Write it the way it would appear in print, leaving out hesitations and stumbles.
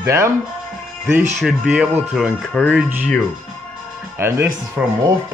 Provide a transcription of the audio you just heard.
Them, they should be able to encourage you. And this is from Wolf.